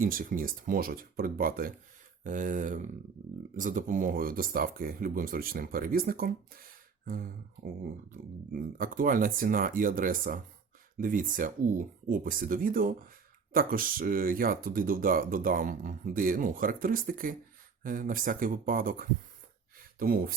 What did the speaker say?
Інших міст можуть придбати за допомогою доставки любим зручним перевізником. Актуальна ціна і адреса дивіться у описі до відео. Також я туди додам, ну, характеристики на всякий випадок. Тому